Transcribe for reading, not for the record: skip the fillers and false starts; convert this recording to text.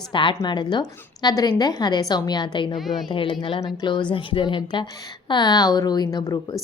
Start ಮಾಡಿದ್ಲು. ಅದರಿಂದ ಅದೇ ಸೌಮ್ಯ ಅಂತ ಇನ್ನೊಬ್ಬರು ಅಂತ ಹೇಳಿದ್ನಲ್ಲ, ನಂಗೆ ಕ್ಲೋಸ್ ಆಗಿದ್ದಾರೆ ಅಂತ, ಅವರು ಇನ್ನೊಬ್ಬರು.